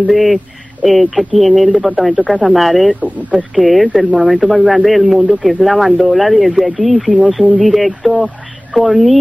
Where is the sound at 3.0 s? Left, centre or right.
Right.